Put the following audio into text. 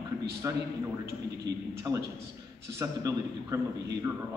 Could be studied in order to indicate intelligence, susceptibility to criminal behavior, or